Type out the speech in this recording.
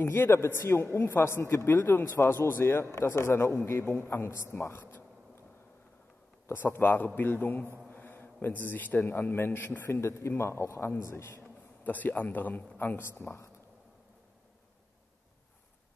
In jeder Beziehung umfassend gebildet, und zwar so sehr, dass er seiner Umgebung Angst macht. Das hat wahre Bildung, wenn sie sich denn an Menschen findet, immer auch an sich, dass sie anderen Angst macht.